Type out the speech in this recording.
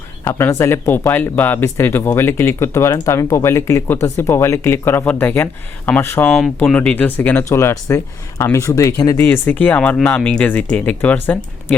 আপনারা চাইলে প্রোফাইল বা বিস্তারিত প্রোফাইলে ক্লিক করতে পারেন। তো আমি প্রোফাইলে ক্লিক করতেছি। প্রোফাইলে ক্লিক করার পর দেখেন আমার সম্পূর্ণ ডিটেলস এখানে চলে আসছে। আমি শুধু এখানে দিয়েছি কি আমার নাম ইংরেজিতে, দেখতে পাচ্ছেন।